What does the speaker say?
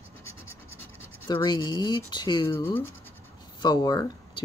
3, 2, 4, 2.